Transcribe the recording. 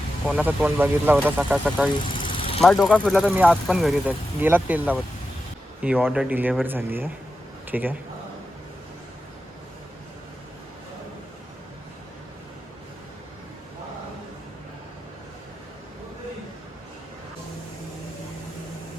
कोणाचं तोंड बघितला होता सकाळ सकाळी. मला डोका फिरला तर मी आज पण घरी जाईल. गेला तेल लावत. ही ऑर्डर डिलेवर झाली आहे, ठीक आहे.